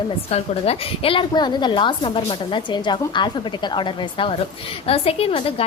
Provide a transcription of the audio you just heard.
Miss call கொடுங்க. எல்லாருக்குமே வந்து இந்த லாஸ்ட் நம்பர் மட்டும் தான் சேஞ்ச் ஆகும். Alphabetical order wise தான் வரும். செகண்ட் வந்து.